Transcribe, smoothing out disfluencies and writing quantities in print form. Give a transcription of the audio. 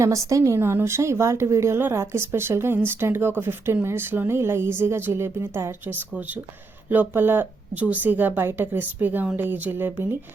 నమస్తే, నేను అనుష. ఇవాళ వీడియోలో రాఖీ స్పెషల్గా ఇన్స్టెంట్గా ఒక 15 మినిట్స్లోనే ఇలా ఈజీగా జిలేబీని తయారు చేసుకోవచ్చు. లోపల జ్యూసీగా బయట క్రిస్పీగా ఉండే ఈ జిలేబీని.